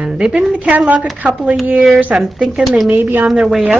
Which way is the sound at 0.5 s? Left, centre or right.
Right.